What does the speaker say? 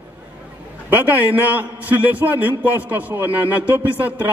Va ka hina swilo leswiwani hinkwaswo ka swona na topisa.